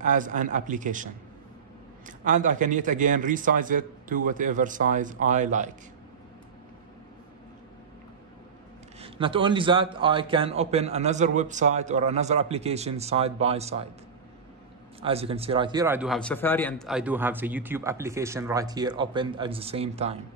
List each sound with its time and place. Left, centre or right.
0.0 s a man's voice: right
9.0 s a man's voice: centre
15.0 s a man's voice: centre